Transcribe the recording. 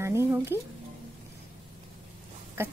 होगी।